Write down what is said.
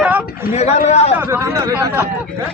Meghalaya.